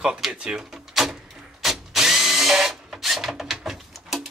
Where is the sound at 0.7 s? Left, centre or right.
Centre.